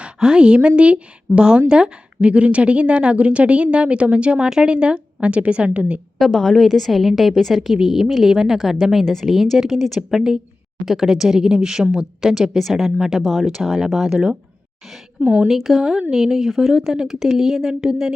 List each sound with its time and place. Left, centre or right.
0.0 s a woman's voice: centre
6.1 s a woman's voice: centre
15.2 s speech: right
15.4 s a woman's voice: centre